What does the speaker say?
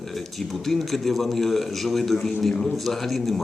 Ті будинки, де вони жили до війни, ну, взагалі немає.